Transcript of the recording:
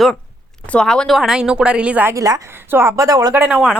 So ಆ ಒಂದು ಹಣ ಇನ್ನೂ ಕೂಡ ರಿಲೀಸ್ ಆಗಿಲ್ಲ. ಸೊ ಹಬ್ಬದ ಒಳಗಡೆ ನಾವು ಹಣ.